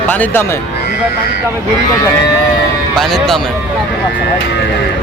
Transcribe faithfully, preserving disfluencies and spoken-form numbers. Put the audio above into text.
পানির দামে, পানির দামে।